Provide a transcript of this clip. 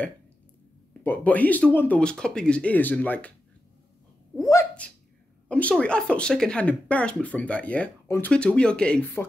But he's the one that was cupping his ears and like, what? I'm sorry, I felt secondhand embarrassment from that, yeah? On Twitter, we are getting fucking